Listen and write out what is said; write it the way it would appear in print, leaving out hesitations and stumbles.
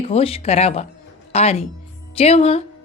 घोष करावा आणि जेव्हा.